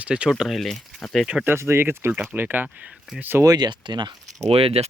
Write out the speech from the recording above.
ते छोटं राहिले. आता हे छोट्याला सुद्धा 1च किलो टाकलं आहे का, सवय जास्त आहे ना, वय जास्त.